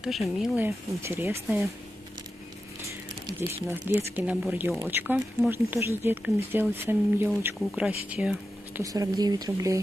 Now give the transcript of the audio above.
Тоже милые, интересные. Здесь у нас детский набор елочка. Можно тоже с детками сделать самим елочку, украсить ее. 149 рублей.